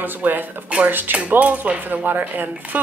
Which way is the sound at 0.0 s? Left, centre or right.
Right.